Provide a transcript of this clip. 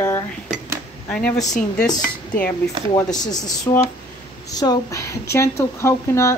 I never seen this there before. This is the Softsoap Gentle Coconut